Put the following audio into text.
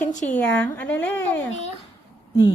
ฉียงๆอะไรเล่ ตรงนี้ นี่